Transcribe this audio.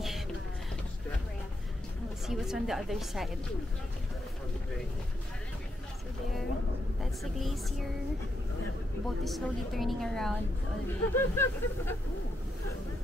We'll see what's on the other side. So there, that's the glacier. Boat is slowly turning around already.